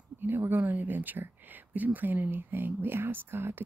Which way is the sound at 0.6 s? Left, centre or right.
Right.